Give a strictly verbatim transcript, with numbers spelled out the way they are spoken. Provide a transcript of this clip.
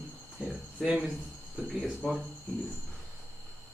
Here. Same is the case for this.